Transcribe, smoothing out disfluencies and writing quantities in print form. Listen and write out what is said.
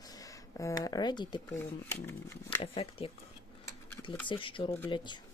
Ready, типу, ефект як для цих, що роблять.